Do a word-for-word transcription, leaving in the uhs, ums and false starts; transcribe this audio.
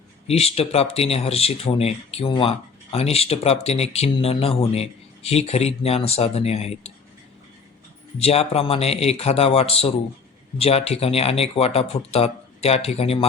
इष्टप्राप्तीने हर्षित होणे किंवा अनिष्टप्राप्तीने खिन्न न होणे ही खरी ज्ञानसाधने आहेत. ज्याप्रमाणे एखादा वाटसरू ज्या ठिकाणी अनेक वाटा फुटतात त्या ठिकाणी.